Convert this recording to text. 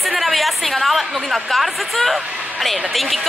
Dat we juist zijn gaan halen nog in elkaar zitten. Allee, dat denk ik toch.